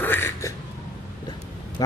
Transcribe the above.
Udah.